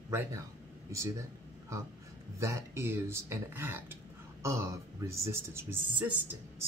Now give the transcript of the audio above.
Right now. You see that? Huh? That is an act of resistance. Resistance.